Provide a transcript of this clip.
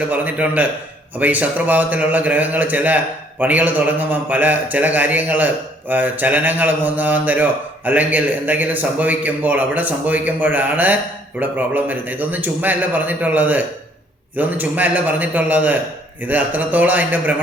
പറഞ്ഞിട്ടുണ്ട്. അപ്പോൾ ഈ ശത്രുഭാവത്തിലുള്ള ഗ്രഹങ്ങൾ ചില പണികൾ തുടങ്ങുമ്പം ചില കാര്യങ്ങൾ ചലനങ്ങൾ മുഖാന്തരോ അല്ലെങ്കിൽ എന്തെങ്കിലും സംഭവിക്കുമ്പോൾ അവിടെ സംഭവിക്കുമ്പോഴാണ് ഇവിടെ പ്രോബ്ലം വരുന്നത്. ഇതൊന്നും ചുമ്മാ അല്ല പറഞ്ഞിട്ടുള്ളത്, ഇതൊന്നും ചുമ്മാ അല്ല പറഞ്ഞിട്ടുള്ളത്. ഇത് അത്രത്തോളം അതിന്റെ ഭ്രമണം.